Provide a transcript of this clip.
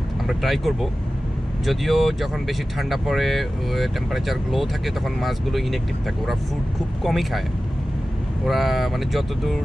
আমরা ট্রাই করব। যদিও যখন বেশি ঠান্ডা পড়ে, টেম্পারেচার লো থাকে, তখন মাছগুলো ইনঅ্যাক্টিভ থাকে, ওরা ফুড খুব কমই খায়। ওরা মানে যতদূর।